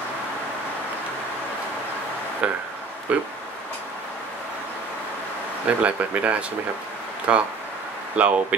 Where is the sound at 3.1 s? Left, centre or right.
Right.